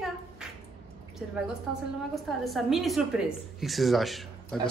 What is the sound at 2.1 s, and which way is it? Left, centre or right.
A woman's voice, centre.